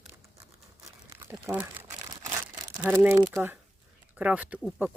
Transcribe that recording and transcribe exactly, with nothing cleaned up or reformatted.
Така гарненька крафт упаковка.